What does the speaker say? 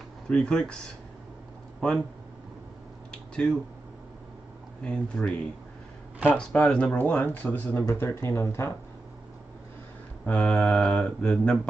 Three clicks. 1, 2, and 3. Top spot is number 1, so this is number 13 on the top. The